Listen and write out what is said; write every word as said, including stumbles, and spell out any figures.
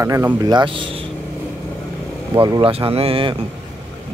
enam belas, wolulasane.